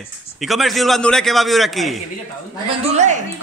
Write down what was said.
I com es diu el bandoler que va viure aquí? El bandoler?